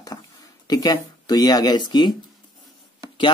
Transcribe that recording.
था, ठीक है। तो ये आ गया इसकी क्या।